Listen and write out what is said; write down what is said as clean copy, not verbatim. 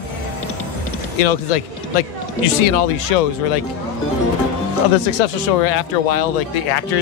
You know, because like you see in all these shows where like the successful show where after a while, like the actors.